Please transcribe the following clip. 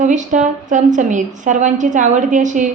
चविष्ट चमचमीत सर्वांचीच आवडती अशी.